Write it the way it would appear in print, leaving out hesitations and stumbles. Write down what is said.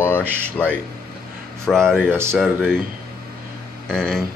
Wash like Friday or Saturday and